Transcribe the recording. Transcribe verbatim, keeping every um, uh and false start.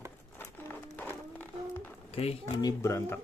Oke, ini berantakan.